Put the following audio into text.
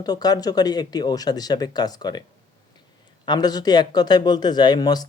কার্যকারী একটি ঔষধ হিসাবে কাজ করে। আমরা যদি এক কথায় বলতে যাই,